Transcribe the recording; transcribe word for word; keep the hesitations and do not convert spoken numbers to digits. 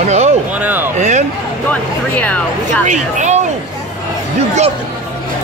one oh. one oh. And? I'm going three oh. We got three oh. You got it.